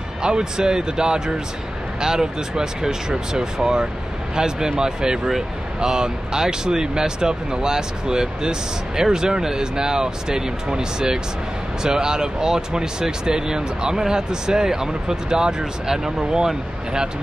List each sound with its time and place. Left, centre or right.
0.2 s speech: centre